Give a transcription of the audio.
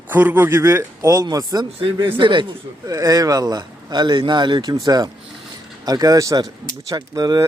Kurgu gibi olmasın. Hüseyin Bey selam Direkt. olsun. Eyvallah. Aleyna aleykümselam. Arkadaşlar, bıçakları